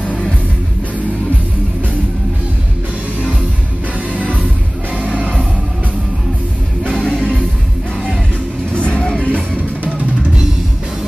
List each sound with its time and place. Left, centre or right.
4.1 s music: left
4.9 s music: right
7.0 s music: left
8.7 s music: left